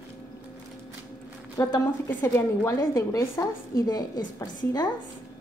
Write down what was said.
Tratamos de que se vean iguales de gruesas y de esparcidas.